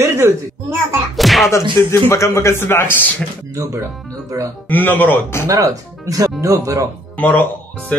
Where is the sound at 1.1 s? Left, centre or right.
Centre.